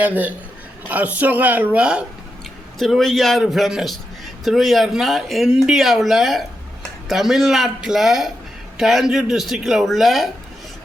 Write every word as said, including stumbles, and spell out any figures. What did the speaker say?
அது அசோகா அல்வா திருவையாறு ஃபேமஸ். திருவையாறுனா இந்தியாவில், தமிழ்நாட்டில் டாஞ்சூர் டிஸ்ட்ரிக்டில் உள்ள.